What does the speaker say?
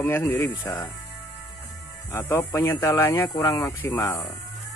Sendiri bisa, atau penyetelannya kurang maksimal.